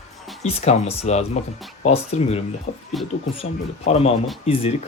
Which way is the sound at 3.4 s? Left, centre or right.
Left.